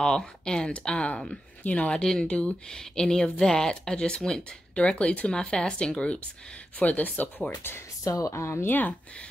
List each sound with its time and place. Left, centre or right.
0.0 s speech: centre; by 7.7 s left
8.0 s speech: left
8.3 s speech: left